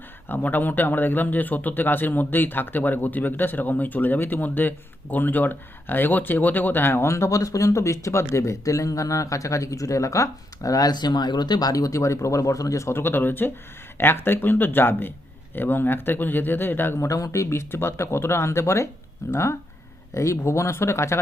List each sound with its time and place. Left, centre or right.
0.3 s speech: left
17.1 s speech: left